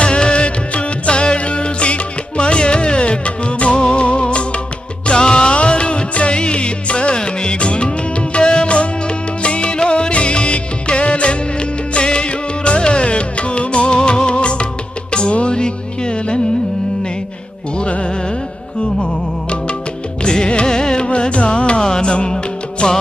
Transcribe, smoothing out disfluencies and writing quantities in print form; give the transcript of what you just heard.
തഴുകി മയക്കുമോ? ചാരു ചൈത്ര നികുഞ്ചമൊന്നിലൊരിക്കലെന്നെയുറക്കുമോ? ഒരിക്കലെന്നെ ഉറക്കുമോ? ദേവഗാനം.